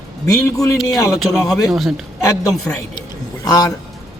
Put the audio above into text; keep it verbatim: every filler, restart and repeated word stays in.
বিলগুলি নিয়ে আলোচনা হবে একদম ফ্রাইডে। আর।